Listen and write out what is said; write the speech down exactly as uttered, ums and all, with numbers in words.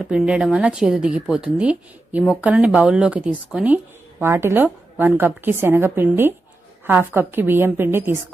పిండేయడం వల్ల చేదు దిగిపోతుంది. ఈ ముక్కలని బౌల్లోకి తీసుకొని వాటిలో వన్ కప్కి శనగపిండి, హాఫ్ కప్కి బియ్యం పిండి తీసుకో.